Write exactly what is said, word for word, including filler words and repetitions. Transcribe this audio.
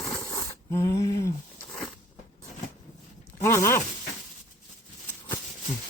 อืม อร่อยมาก